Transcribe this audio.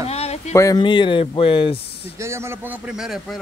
Pues mire, pues. Si quiere ya me lo pongo primero, después.